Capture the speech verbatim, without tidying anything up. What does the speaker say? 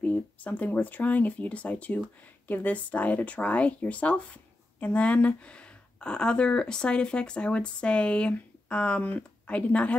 Be something worth trying if you decide to give this diet a try yourself. And then uh, other side effects, I would say um, I did not have